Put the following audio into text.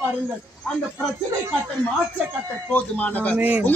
வாருங்கள். அந்த பிரச்சனை கர்த்தர் மாற்ற கர்த்தர் போதுமானவர்.